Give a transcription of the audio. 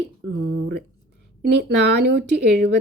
100. ഇനി 470.